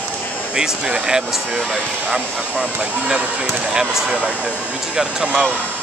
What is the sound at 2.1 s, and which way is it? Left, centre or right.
Speech, right.